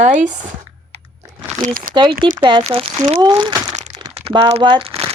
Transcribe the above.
Guys, is 30 pesos yung bawat.